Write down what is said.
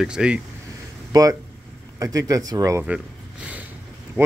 6'8", but I think that's irrelevant.